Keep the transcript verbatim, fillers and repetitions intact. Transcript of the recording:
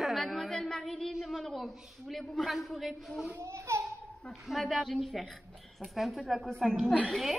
Mademoiselle Marilyn Monroe, voulez-vous prendre pour époux Madame Jennifer? Ça c'est quand même peu de la consanguinité.